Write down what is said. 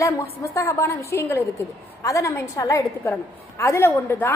முஸ்தஹபான விஷயங்கள் இருக்குது, அதை நம்ம இன்ஷா அல்லாஹ் எடுத்துக்கிறோம். அதுல ஒன்று தான்.